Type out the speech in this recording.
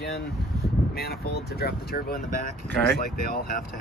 Manifold to drop the turbo in the back, just like they all have to.